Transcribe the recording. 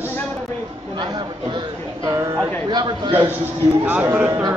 Remember the name. I have a third. Third. Okay. We have a third. You guys just do the same.